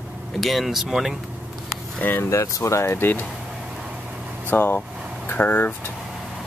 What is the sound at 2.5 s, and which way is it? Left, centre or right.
Speech, left.